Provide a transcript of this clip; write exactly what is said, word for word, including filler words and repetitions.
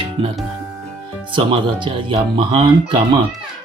शकणार नाही. समाजाच्या या महान कामात.